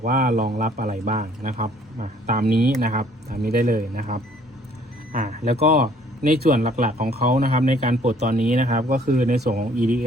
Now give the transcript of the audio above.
ว่ารองรับอะไรบ้างนะครับมาตามนี้นะครับ ตามนี้ได้เลยนะครับ แล้วก็ในส่วนหลักๆของเขานะครับ ในการปลดตอนนี้นะครับ ก็คือในส่วนของ EDS.